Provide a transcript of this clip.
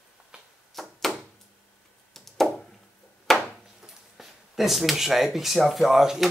Deswegen schreibe ich es ja für euch. Ihr